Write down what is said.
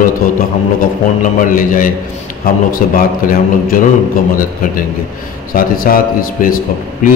हो तो हम लोग का फ़ोन नंबर ले जाए, हम लोग से बात करें, हम लोग ज़रूर उनको मदद कर देंगे। साथ ही साथ इस पेज को प्लीज़।